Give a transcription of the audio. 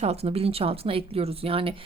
Bilinçaltına ekliyoruz. Yani.